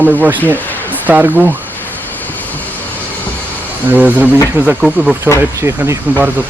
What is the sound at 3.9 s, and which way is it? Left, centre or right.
Speech, right.